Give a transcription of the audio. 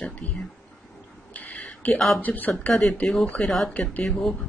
जाती है कि आप जब सदका देते हो, खैरात करते हो।